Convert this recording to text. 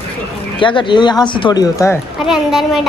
क्या कर रही है? यहाँ से थोड़ी होता है। अरे अंदर में।